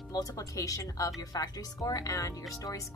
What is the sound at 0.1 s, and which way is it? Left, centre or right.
Speech, left.